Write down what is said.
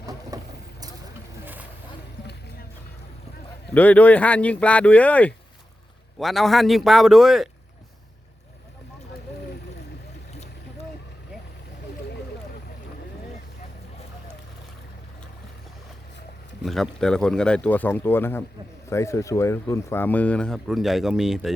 ดุย ดุย ห่านยิงปลาดุยเอ้ย วันเอาห่านยิงปลามาดุย นะครับ แต่ละคนก็ได้ตัวสองตัวนะครับ ไซส์สวยๆ รุ่นฝ่ามือนะครับ รุ่นใหญ่ก็มีแต่